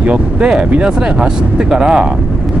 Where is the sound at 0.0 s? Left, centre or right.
Centre.